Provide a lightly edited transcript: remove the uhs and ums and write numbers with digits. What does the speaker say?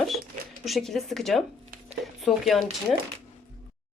Bu şekilde sıkacağım soğuk yağın içine.